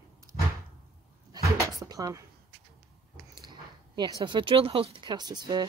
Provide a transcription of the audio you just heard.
I think that's the plan. Yeah, so if I drill the holes with the casters first,